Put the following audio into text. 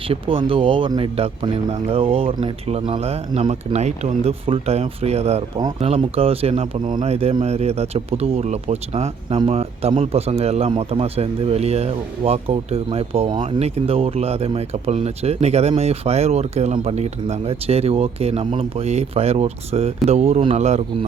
Ship வந்து over night talk பண்ணியிருந்தாங்க. Over நைட்லனால நமக்கு நைட்டு வந்து ஃபுல் டைம் ஃப்ரீயாக தான் இருப்போம். அதனால் முக்கால்வாசி என்ன பண்ணுவோம்னா, இதே மாதிரி ஏதாச்சும் புது ஊரில் போச்சுன்னா நம்ம தமிழ் பசங்க எல்லாம் மொத்தமாக சேர்ந்து வெளியே வாக் அவுட் இது மாதிரி போவோம். இன்றைக்கி இந்த ஊரில் அதே மாதிரி கப்பல் நின்றுச்சு. இன்றைக்கி அதே மாதிரி ஃபயர் ஒர்க் இதெல்லாம் பண்ணிக்கிட்டு இருந்தாங்க. சரி ஓகே, நம்மளும் போய் ஃபயர் ஒர்க்ஸு இந்த ஊரும் நல்லா இருக்கும்.